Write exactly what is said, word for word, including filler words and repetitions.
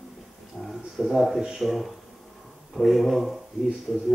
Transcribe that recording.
Сказати, що про його місто.